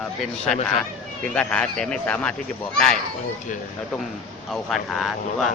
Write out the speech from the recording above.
เป็นคาถา ใช่ไหมครับ เป็นคาถาแต่ไม่สามารถที่จะบอกได้ โอเค เราต้องเอาคาถาหรือว่า